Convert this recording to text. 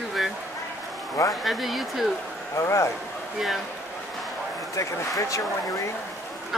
What? I do YouTube. All right. Yeah. You taking a picture when you eat?